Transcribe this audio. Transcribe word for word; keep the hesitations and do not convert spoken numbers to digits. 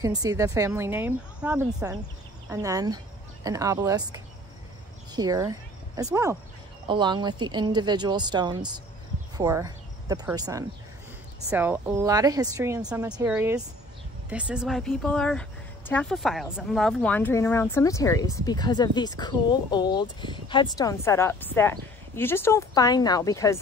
Can see the family name, Robinson, and then an obelisk here as well, along with the individual stones for the person. So a lot of history in cemeteries. This is why people are taphophiles and love wandering around cemeteries, because of these cool old headstone setups that you just don't find now because